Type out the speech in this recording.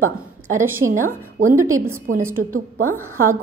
ಅರಶಿನ, 1 ಟೇಬಲ್ ಸ್ಪೂನಷ್ಟು ತುಪ್ಪ ಹಾಗೂ.